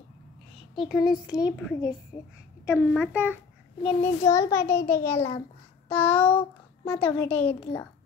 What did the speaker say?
এখানে স্লিপ হয়ে গেছে। একটা মাথা এখানে জল পাঠাইতে গেলাম, তাও মাথা ফেটে দিল।